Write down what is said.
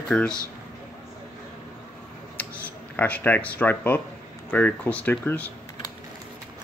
Stickers. Hashtag stripe up. Very cool stickers.